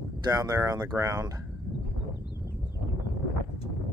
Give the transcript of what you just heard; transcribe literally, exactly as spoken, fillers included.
Down there on the ground.